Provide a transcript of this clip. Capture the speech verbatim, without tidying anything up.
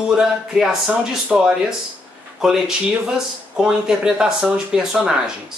Criação de histórias coletivas com interpretação de personagens.